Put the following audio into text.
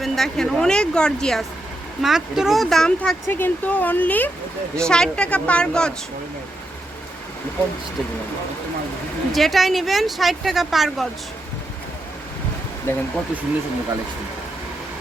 দেখেন অনেক গর্জিয়াস, মাত্র দাম থাকছে কিন্তু অনলি 60 টাকা পার গজ। 50 টাকা। যেটাই নেবেন 60 টাকা পার গজ। দেখেন কত সুন্দর সুন্দর কালেকশন।